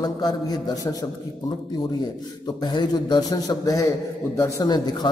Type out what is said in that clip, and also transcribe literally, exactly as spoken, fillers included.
अलंकार भी है, दर्शन शब्द की पुनरुक्ति हो रही है। तो पहले जो दर्शन शब्द है वो दर्शन है दिखा।